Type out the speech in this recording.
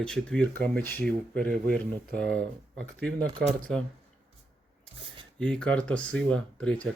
Четвірка мечів перевернута, активна карта. І карта сила, третя.